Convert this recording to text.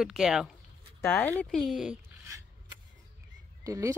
Good girl. Dejlig pige. Du lytter.